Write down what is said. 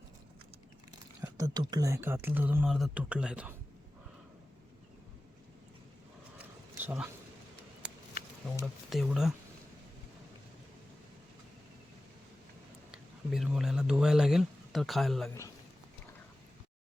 अर्धा तुटला आहे, कातलं होतं म्हणून अर्धा तुटला आहे तो. चला, एवढं तेवढं बिरबोल्याला धुवायला लागेल तर खायला लागेल.